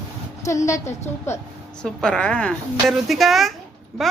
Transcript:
ಚಂದ, ಸೂಪರ್. ಸೂಪರಾ? ಋತಿಕಾ, ಬಾ.